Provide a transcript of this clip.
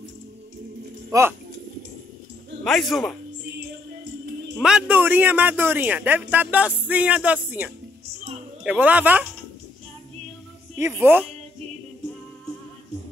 Ó, mais uma. Madurinha, madurinha. Deve estar docinha, docinha. Eu vou lavar e vou.